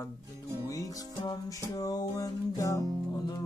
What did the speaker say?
Been weeks from showing down on the.